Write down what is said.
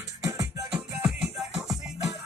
Carita con carita, cosita.